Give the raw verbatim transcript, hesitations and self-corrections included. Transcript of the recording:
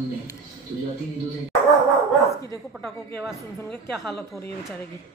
तो जाती नहीं दो। इसकी देखो पटाखों की आवाज़ सुन सुन के क्या हालत हो रही है बेचारे की।